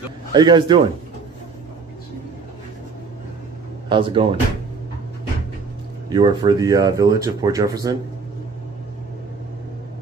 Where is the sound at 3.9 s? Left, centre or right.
Centre.